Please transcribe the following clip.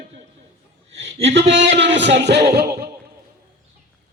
ഇതുപോലൊരു സംഭവം.